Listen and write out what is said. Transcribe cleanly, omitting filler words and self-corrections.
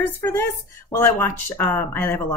For this, well, I watch, I have a lot.